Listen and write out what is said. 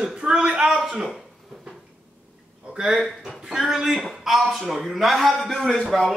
Is purely optional. Okay? Purely optional. You do not have to do this, but I